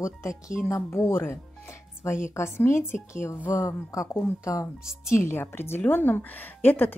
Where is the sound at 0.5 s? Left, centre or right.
Centre.